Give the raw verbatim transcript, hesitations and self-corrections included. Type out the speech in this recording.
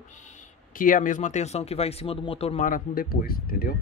Que é a mesma tensão que vai em cima do motor Marathon depois, entendeu?